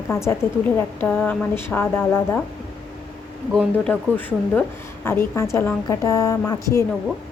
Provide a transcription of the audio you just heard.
কাঁচা তেঁতুলের একটা মানে স্বাদ আলাদা, গন্ধটা খুব সুন্দর। আর এই কাঁচা লঙ্কাটা মাখিয়ে নেবো।